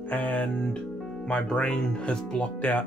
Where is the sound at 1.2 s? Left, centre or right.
Left.